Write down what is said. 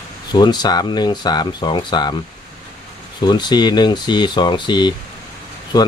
031323 041424 ส่วน